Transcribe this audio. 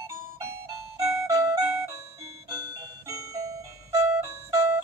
(no speech)